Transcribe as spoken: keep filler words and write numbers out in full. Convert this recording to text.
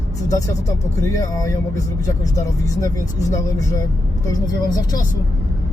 Fundacja to tam pokryje, a ja mogę zrobić jakąś darowiznę, więc uznałem, że to już mówię Wam zawczasu.